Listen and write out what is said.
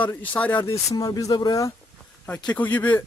İşte her yerde isim var. Biz de buraya Keko gibi.